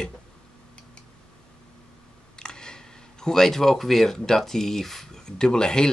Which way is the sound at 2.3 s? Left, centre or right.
Left.